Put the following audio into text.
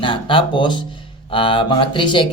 Na. Tapos, mga 3 seconds.